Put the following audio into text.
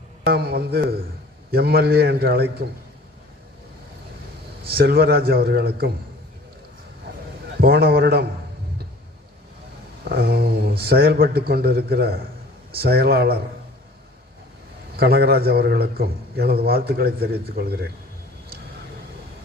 நாம் எம்எல்ஏ என்று அழைக்கும் செல்வராஜ் அவர்களுக்கும், போன வருடம் செயல்பட்டு கொண்டிருக்கிற செயலாளர் கனகராஜ் அவர்களுக்கும் எனது வாழ்த்துக்களை தெரிவித்துக் கொள்கிறேன்.